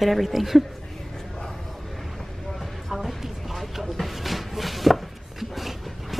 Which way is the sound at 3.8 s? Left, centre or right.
Centre.